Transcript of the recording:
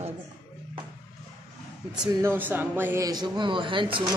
نتمنوا ان شاء الله يعجبهم. وها أنتم.